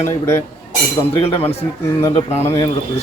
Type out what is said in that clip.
ഇവിടെ ഒരു തന്ത്രികളുടെ മനസ്സിൽ നിന്നുകൊണ്ട് പ്രാണനെയാണ് ഇവിടെ.